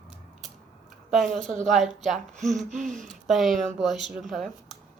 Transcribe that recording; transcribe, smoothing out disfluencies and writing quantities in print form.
Bence tadı gayet güzel. Ben elime bulaştırdım tabii.